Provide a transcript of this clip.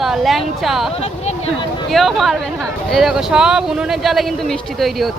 ল্যাংচা কেউ মারবে না। এই দেখো সব উনুনের জালে কিন্তু মিষ্টি তৈরি হচ্ছে।